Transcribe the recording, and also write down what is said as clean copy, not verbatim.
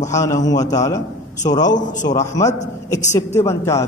Subhanahu wa Ta'ala, so rawh, so rahmat, exsepte bann kafir.